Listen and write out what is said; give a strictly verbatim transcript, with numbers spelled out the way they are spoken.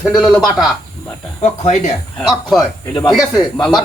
Sandal হলো বাটা। বাটা। অক্ষয় এটা। অক্ষয়। এটা ভালো। ঠিক আছে। ভালো।